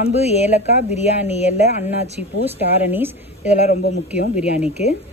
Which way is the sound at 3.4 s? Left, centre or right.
Left.